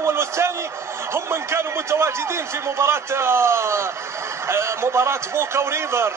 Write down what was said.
والثاني هم من كانوا متواجدين في مباراة بوكا وريفر.